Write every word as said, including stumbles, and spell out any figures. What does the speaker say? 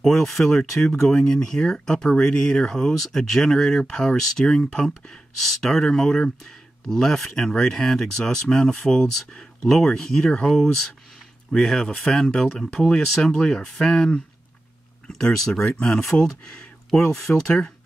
Oil filler tube going in here, upper radiator hose, a generator power steering pump, starter motor, left and right hand exhaust manifolds, lower heater hose. We have a fan belt and pulley assembly, our fan. There's the right manifold, oil filter.